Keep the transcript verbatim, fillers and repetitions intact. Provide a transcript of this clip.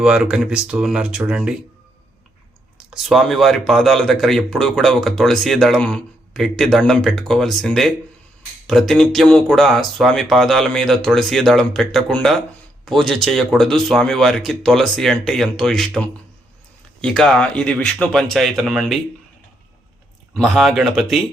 వారు కనిపిస్తూ ఉన్నారు చూడండి. స్వామివారి పాదాల దగ్గర ఎప్పుడూ కూడా ఒక తులసి దళం పెట్టి దండం పెట్టుకోవాల్సిందే. ప్రతినిత్యము కూడా స్వామి పాదాల మీద తులసి దళం పెట్టకుండా పూజ చేయకూడదు. స్వామివారికి తులసి అంటే ఎంతో ఇష్టం. ఇక ఇది విష్ణు పంచాయతనమండి. మహాగణపతి.